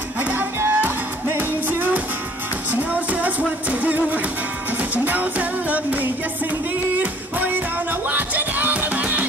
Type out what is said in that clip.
I got a girl named Sue. She knows just what to do. I said she knows how to love me, yes indeed. Boy, you don't know what you do to me.